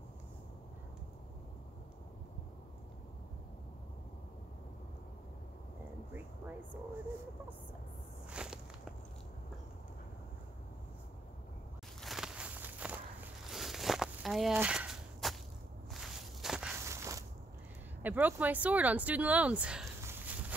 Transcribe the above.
And break my sword in the process. I broke my sword on student loans.